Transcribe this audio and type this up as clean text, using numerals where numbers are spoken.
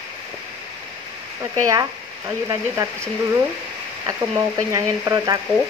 Oke ya, lanjut habisin dulu. Aku mau kenyangin perut aku.